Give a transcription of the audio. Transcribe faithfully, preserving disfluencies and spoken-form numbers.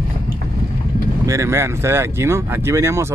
Miren, vean ustedes aquí, ¿no? Aquí veníamos.